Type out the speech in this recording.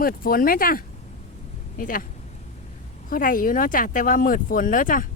มืดฝนไหมจ้ะ นี่จ้ะ พอได้อยู่เนาะจ้ะ แต่ว่ามืดฝนเด้อจ้ะ